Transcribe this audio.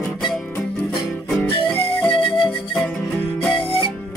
(no speech)